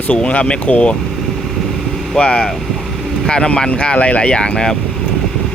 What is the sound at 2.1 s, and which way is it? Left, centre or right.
Speech, centre.